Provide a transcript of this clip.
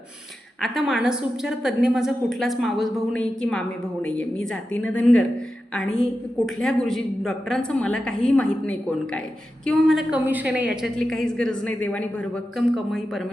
आता मानसोपचार तज्ज्ञ माझा कुठलाच मावस भाऊ नाही की मामे भाऊ नाही आहे. मी जातीनं धनगर आणि कुठल्या गुरुजी डॉक्टरांचं मला काहीही माहीत नाही कोण काय, किंवा मला कमिशन आहे याच्यातली काहीच गरज नाही. देवाने भरभक्कम कमाई.